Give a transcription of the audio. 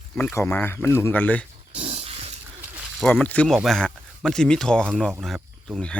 มันเข้ามา มันหนุนกันเลย เพราะว่ามันซึมออกไปหา มันสิมีท่อข้างนอกนะครับ ตรงนี้